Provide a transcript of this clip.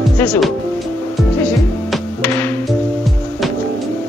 Sisu. Si, si.